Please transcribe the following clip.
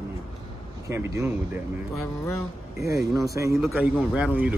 You can't be dealing with that, man. Don't have him around? Yeah, you know what I'm saying? He look like he gonna rat on you.